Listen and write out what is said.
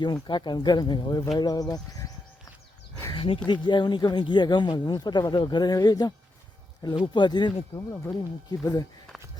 હું કાકાને ઘર મેં હવે ભાઈ હવે બહાર નીકળી ગયા, હું નીકળી ગયા ગામમાં. હું ફટાફટ હવે ઘરે આવી જાઉં એટલે ઉપાધિ ને કમળા ભરી મૂકી બધા.